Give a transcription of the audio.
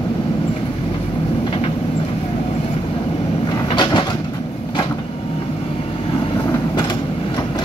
(no speech)